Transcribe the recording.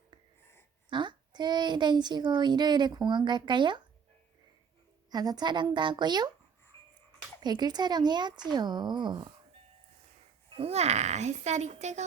어? 토요일엔 쉬고 일요일에 공원 갈까요? 가서 촬영도 하고요. 100일 촬영해야지요. 우와, 햇살이 뜨거워.